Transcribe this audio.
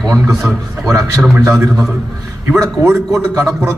കോൺഗ്രസ് ഒരക്ഷരം മിണ്ടാതിരുന്നത്? ഇവിടെ കോഴിക്കോട്ട് കടപ്പുറത്ത്.